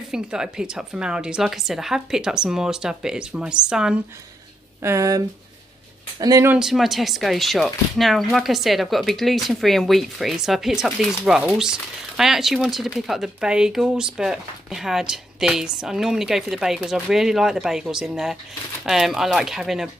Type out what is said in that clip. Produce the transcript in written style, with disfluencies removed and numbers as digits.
Everything that I picked up from Aldi's. Like I said, I have picked up some more stuff, but it's for my son. And then on to my Tesco shop. Now, like I said, I've got to be gluten-free and wheat-free, so I picked up these rolls. I actually wanted to pick up the bagels, but I had these. I normally go for the bagels. I really like the bagels in there. I like having a